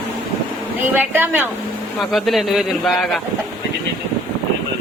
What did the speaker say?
నీకు పెట్టాం మేము. మాకు వద్దులే, నువ్వే తిను బాగా.